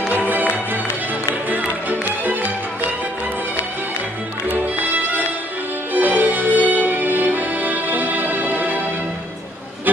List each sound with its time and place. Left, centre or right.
1.9 s music: right
4.5 s music: right